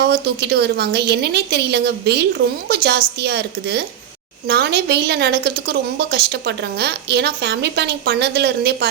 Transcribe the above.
தூக்கிட்டு வருவாங்க. என்னன்னே தெரியலங்க, வெயில் ரொம்ப ஜாஸ்தியாக இருக்குது. நானே வெயிலில் நடக்கிறதுக்கு ரொம்ப கஷ்டப்படுறேங்க. ஏன்னா ஃபேமிலி பிளானிங் பண்ணதுலேருந்தே.